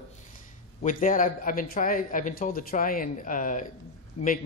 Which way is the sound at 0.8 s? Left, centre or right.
Left.